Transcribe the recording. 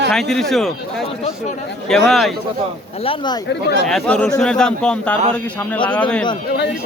3700। কে ভাই, এত রসুনের দাম কম, তারপরে কি সামনে লাগাবেন?